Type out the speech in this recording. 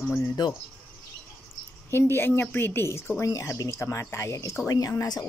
Mundo. Hindi anya pwede, ikaw anya, sabi ni kamatayan, ikaw anya ang nasa